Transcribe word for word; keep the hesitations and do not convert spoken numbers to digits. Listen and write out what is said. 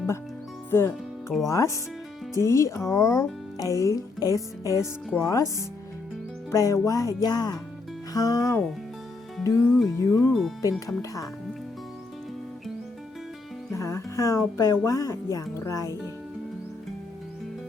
The grass G R A S S grass แปลว่าหญ้า How do you เป็นคำถามนะคะ How แปลว่าอย่างไร